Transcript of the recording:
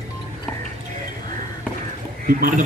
Mari.